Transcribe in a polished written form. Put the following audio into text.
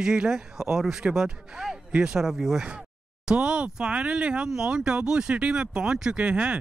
झील है और उसके बाद ये सारा व्यू है। तो फाइनली हम माउंट आबू सिटी में पहुंच चुके हैं।